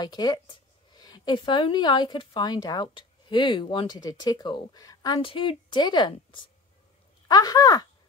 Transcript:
Like it. If only I could find out who wanted a tickle and who didn't. Aha!